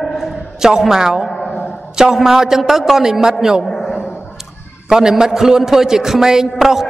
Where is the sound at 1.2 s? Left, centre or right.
Centre.